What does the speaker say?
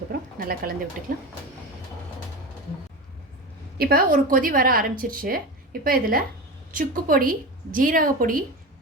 அப்புறம் நல்லா கலந்து விட்டுக்கலாம். இப்போ ஒரு கொதி வர ஆரம்பிச்சிருச்சு. இப்போ இதில் சுக்கு பொடி, ஜீரக பொடி,